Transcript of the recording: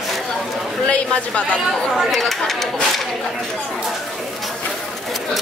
Blame 하지 마. 나는 배가 터지게 먹을 거니까.